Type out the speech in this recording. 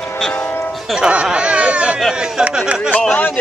He responded.